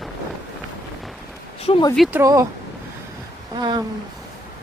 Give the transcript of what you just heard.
Шумо, вітро.